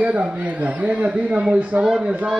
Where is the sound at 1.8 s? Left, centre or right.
Centre.